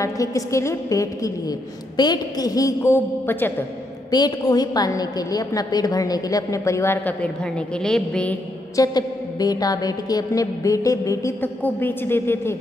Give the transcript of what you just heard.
थे। किसके लिए? पेट के लिए। पेट ही को बचत, पेट को ही पालने के लिए, अपना पेट भरने के लिए, अपने परिवार का पेट भरने के लिए बेचत बेटा बेटी के, अपने बेटे बेटी तक को बेच देते थे।